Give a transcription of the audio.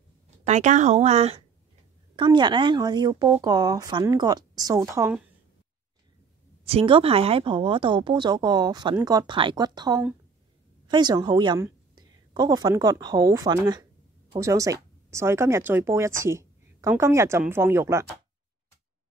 大家好啊！今日呢，我要煲個粉葛素湯。前嗰排喺婆婆度煲咗個粉葛排骨湯，非常好飲。嗰個粉葛好粉啊，好想食，所以今日再煲一次。咁今日就唔放肉啦。